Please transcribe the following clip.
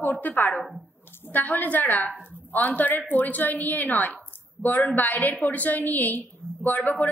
করতে পারো। তাহলে যারা অন্তরের পরিচয় নিয়ে নয়, বরং বাইরের পরিচয় নিয়েই গর্ব করে।